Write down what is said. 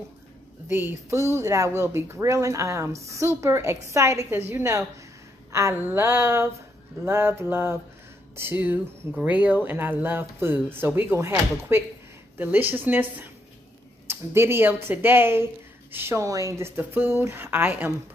The food that I will be grilling, I am super excited because you know I love, love, love to grill and I love food. So we're gonna have a quick deliciousness video today showing just the food I am.